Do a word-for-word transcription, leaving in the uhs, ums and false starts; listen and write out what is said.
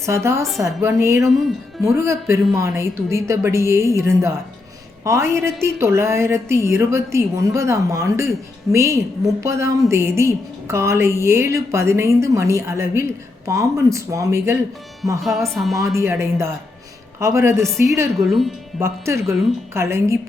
சதா சர்வ நேரமும் முருகப்பெருமானை துதித்தபடியே இருந்தார். ஆயிரத்தி தொள்ளாயிரத்தி இருபத்தி ஒன்பதாம் ஆண்டு மே முப்பதாம் தேதி காலை ஏழு பதினைந்து மணி அளவில் பாம்பன் சுவாமிகள் மகா சமாதி அடைந்தார். அவரது சீடர்களும் பக்தர்களும் கலங்கி.